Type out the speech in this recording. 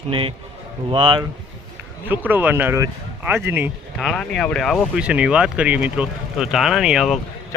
ને વાર શુક્રવારના રોજ આજની ધાણાની આપણે આવક વિશેની વાત કરીએ મિત્રો, તો ધાણાની આવક.